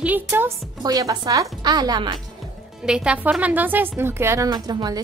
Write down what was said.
Listos, voy a pasar a la máquina. De esta forma entonces nos quedaron nuestros moldes.